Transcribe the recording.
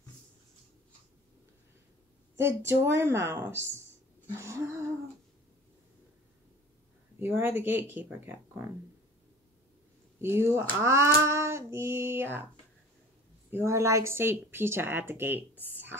The Dormouse. You are the gatekeeper, Capricorn. You are like St. Peter at the gates.